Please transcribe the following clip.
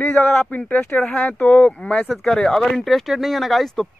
Please अगर आप interested हैं तो मैसेज करें, अगर इंटरेस्टेड नहीं है ना गाइस तो।